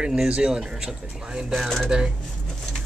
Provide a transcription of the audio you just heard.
In New Zealand or something. Lying down right there.